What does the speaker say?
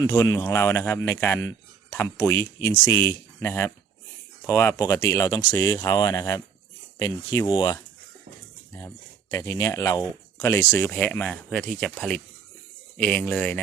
นทุนของเรานะครับในการทำปุ๋ยอินทรีย์นะครับ เพราะว่าปกติเราต้องซื้อเขาอะนะครับ เป็นขี้วัว นะครับ แต่ทีเนี้ยเราก็เลยซื้อแพะมาเพื่อที่จะผลิต เองเลยนะ